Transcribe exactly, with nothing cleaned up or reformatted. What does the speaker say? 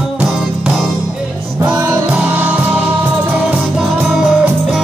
It's my life, it's now or